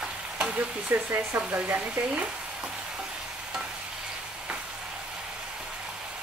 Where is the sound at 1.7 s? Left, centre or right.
Right.